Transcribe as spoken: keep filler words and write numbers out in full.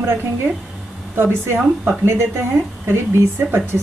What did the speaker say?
रखेंगे। तो अब इसे हम पकने देते हैं करीब बीस से पच्चीस।